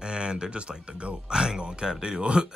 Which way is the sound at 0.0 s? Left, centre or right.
Centre.